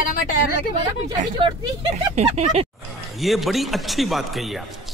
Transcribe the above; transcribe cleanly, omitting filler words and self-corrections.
मैं टायर लगे मेरा पीछा नहीं छोड़ती। ये बड़ी अच्छी बात कही आप।